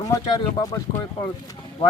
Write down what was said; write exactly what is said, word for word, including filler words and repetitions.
કર્મચારીઓ બાબત કોઈ પણ.